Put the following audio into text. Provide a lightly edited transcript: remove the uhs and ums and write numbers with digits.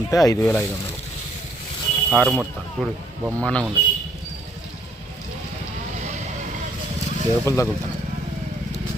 అంటే 5500. ఆరు ముహూర్తాలు చూడు, బొమ్మానంగా ఉంది. చేపలు తగులుతున్నాయి.